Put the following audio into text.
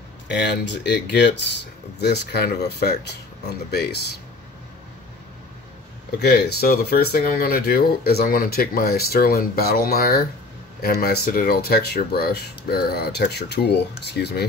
And it gets this kind of effect on the base. Okay, so the first thing I'm going to do is I'm going to take my Stirland Battlemire and my Citadel texture brush, or texture tool, excuse me.